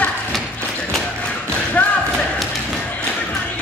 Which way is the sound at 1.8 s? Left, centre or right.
Left.